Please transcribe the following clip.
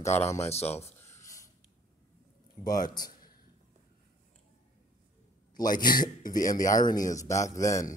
Got on myself. But like the irony is back then,